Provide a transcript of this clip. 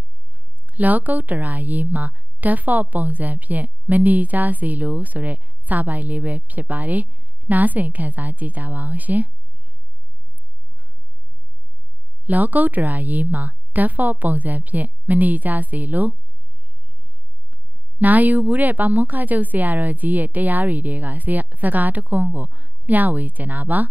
လောကုတ္တရာရေးမှာ default ပုံစံဖြင့်မနေကြစေလို့ဆိုတဲ့စာပိုဒ်လေးပဲဖြစ်ပါတယ်။နားဆင်ခံစားကြည့်ကြပါဦးရှင်။လောကုတ္တရာရေးမှာ default ပုံစံဖြင့်မနေကြစေလို့နာယူဖူးတဲ့ပါမောက္ခချုပ်ဆရာတော်ကြီးရဲ့တရားတွေထဲကစကားတခွန်းကိုမျှဝေချင်တာပါ။